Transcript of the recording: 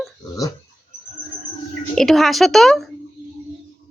একটু হাসো তো।